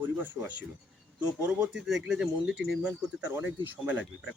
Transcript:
পরিবার সহ আসছিল। তো পরবর্তীতে দেখলে যে মন্দিরটি নির্মাণ করতে তার অনেকদিন সময় লাগবে, প্রায়।